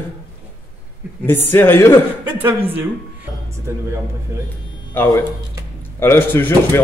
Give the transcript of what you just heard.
Mais sérieux? Mais t'as visé où? C'est ta nouvelle arme préférée? Ah ouais. Ah là, je te jure, je vais.